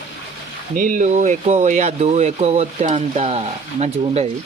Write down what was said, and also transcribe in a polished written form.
నీళ్ళు ఎక్కువ పోయద్దు, ఎక్కువ పోతే అంత మంచిగా ఉండదు.